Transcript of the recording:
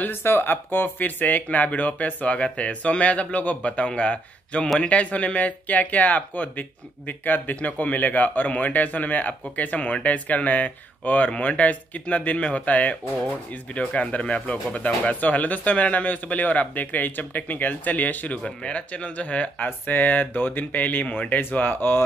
दोस्तों, आपको फिर से एक नया वीडियो पे स्वागत है। सो मैं आज आप लोगों को बताऊंगा जो मोनेटाइज होने में क्या क्या आपको दिक्कत दिखने को मिलेगा और मोनेटाइज होने में आपको कैसे मोनेटाइज करना है और मोनेटाइज कितना दिन में होता है वो इस वीडियो के अंदर मैं आप लोगों को बताऊंगा। सो हेलो दोस्तों, मेरा नाम है यूसुफ अली और आप देख रहे हैं HM technical. चलिए शुरू करते हैं। मेरा चैनल जो है आज से 2 दिन पहले ही मोनेटाइज हुआ और